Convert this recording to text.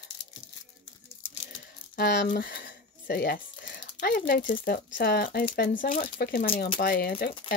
So yes, I have noticed that I spend so much freaking money on buying. I don't